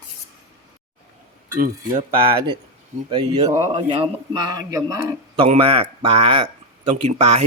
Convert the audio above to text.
เนื้อปลาเนี่ยมันไปเยอะ พออย่ามากๆอย่ามาก ต้องมากปลาต้องกินปลาให้